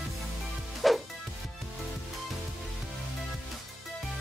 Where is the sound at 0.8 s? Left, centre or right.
Centre.